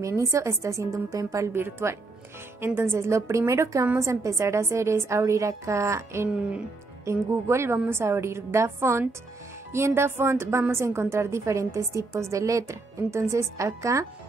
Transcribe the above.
Hizo está haciendo un penpal virtual. Entonces lo primero que vamos a empezar a hacer es abrir acá en Google, vamos a abrir DaFont y en DaFont vamos a encontrar diferentes tipos de letra. Entonces acá